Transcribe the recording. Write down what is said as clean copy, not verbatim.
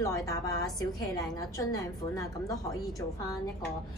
內搭啊、小企領啊、樽領款啊，咁都可以做翻一個。